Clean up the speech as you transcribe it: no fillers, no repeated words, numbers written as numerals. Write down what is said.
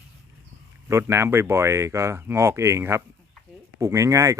รดน้ำบ่อยๆ ก็งอกเองครับ ปลูกง่ายๆ